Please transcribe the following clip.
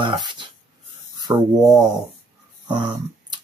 Left for wall.